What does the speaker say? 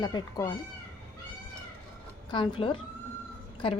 ఇలా పెట్టుకోవాలి. కార్న్ఫ్లోర్,